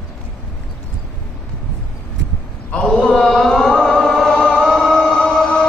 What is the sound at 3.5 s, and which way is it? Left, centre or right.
Music, centre.